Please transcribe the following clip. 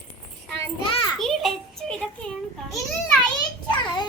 ഈ ലച്ചു ഇതൊക്കെയാണ്. ഇല്ല.